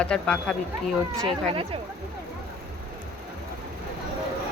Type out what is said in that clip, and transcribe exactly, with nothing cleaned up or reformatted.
পাতার পাখা বিক্রি হচ্ছে এখানে।